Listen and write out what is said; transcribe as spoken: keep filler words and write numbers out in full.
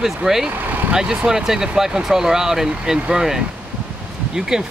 It's great. I just wanna take the flight controller out and, and burn it. You can